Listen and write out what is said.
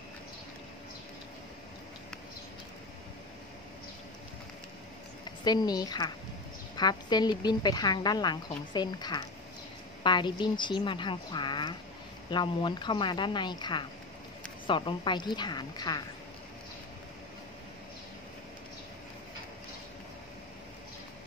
เส้นนี้ค่ะ พับเส้นริบบิ้นไปทางด้านหลังของเส้นค่ะ ปลายริบบิ้นชี้มาทางขวา เราม้วนเข้ามาด้านในค่ะ สอดลงไปที่ฐานค่ะ